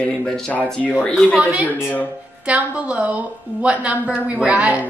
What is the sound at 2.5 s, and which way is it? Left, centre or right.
A woman's voice, centre.